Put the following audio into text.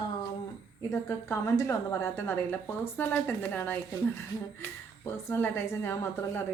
ഇതൊക്കെ കമൻറ്റിൽ വന്ന് പറയാത്തതെന്നറിയില്ല. പേഴ്സണലായിട്ട് എന്തിനാണ് അയക്കുന്നത്? പേഴ്സണലായിട്ട് അയച്ചാൽ ഞാൻ മാത്രമല്ല.